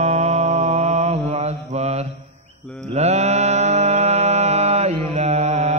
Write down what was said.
Allahu Akbar. La ilaha.